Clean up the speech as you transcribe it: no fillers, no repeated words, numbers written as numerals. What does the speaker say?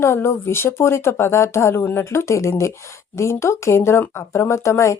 విషపూరిత పదార్థాలు ఉన్నట్లు తేలింది. దీంతో కేంద్రం అప్రమత్తమై.